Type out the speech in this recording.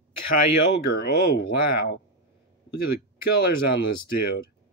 Kyogre, oh wow. Look at the colors on this dude.